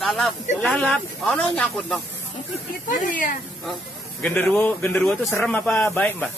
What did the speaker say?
Lalap. Lalap. Oh, no, nyangkut dong. Itu dia. Genderuwo, genderuwo itu serem apa baik, Mbah?